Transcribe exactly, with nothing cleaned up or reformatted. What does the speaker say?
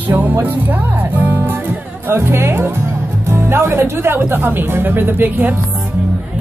Show them what you got. Okay? Now we're gonna do that with the ummi. Remember the big hips?